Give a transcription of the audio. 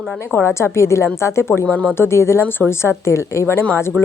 উনানে কড়া চাপিয়ে দিলাম, তাতে পরিমাণ মতো দিয়ে দিলাম সরিষার তেল। এইবারে মাছগুলো।